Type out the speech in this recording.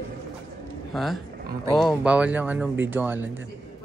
Ha? Oo, oh, bawal yung anong video nga lang dyan.